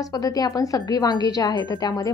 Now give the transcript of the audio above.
त्याच पद्धतीने आपण सगळी वांगी जी आहेत तर त्यामध्ये.